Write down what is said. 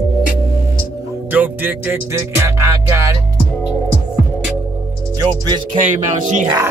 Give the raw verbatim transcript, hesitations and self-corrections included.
Dope dick, dick, dick, I, I got it. Yo bitch came out, she hot.